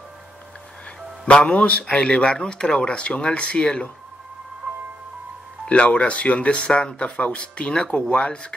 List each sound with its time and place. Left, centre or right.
1.2 s speech: left
5.7 s speech: left